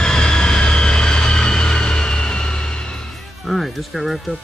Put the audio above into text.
All right, just got wrapped up